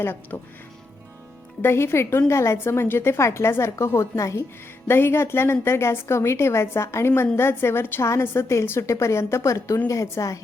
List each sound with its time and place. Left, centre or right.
0.0 s a woman's voice: left
1.6 s a woman's voice: left
4.2 s a woman's voice: left
4.9 s a woman's voice: left